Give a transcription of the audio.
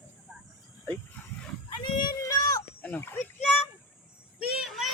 Ay. Ano yun, Lo? Ano? Wait lang. May